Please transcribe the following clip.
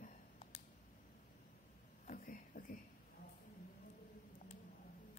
Okay.